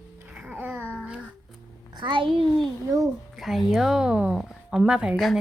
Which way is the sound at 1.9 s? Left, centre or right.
Right.